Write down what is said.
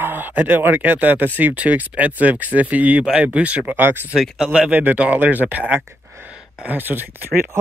I didn't want to get that. That seemed too expensive, because if you buy a booster box, it's like $11 a pack. So it's like $3.